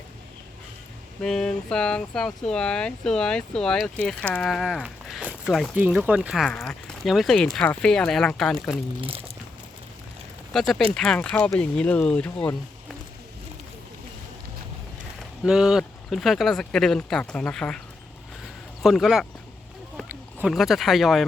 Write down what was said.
หนึ่งสองสามสวยสวยสวยโอเคค่ะ สวยจริงทุกคนค่ะ ยังไม่เคยเห็นคาเฟ่อะไรอลังการกว่านี้ ก็จะเป็นทางเข้าไปอย่างนี้เลยทุกคน เลิศเพื่อนๆก็จะเดินกลับแล้วนะคะ คนก็จะทยอย